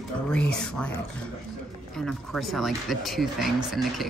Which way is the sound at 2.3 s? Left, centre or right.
Centre.